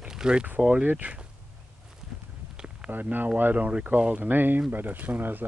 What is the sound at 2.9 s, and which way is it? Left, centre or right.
Speech, right.